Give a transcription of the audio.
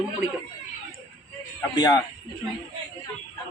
ரொம்ப பிடிக்கும். அப்படியா?